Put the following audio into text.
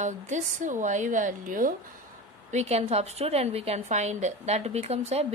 Now this y value we can substitute and we can find that becomes a.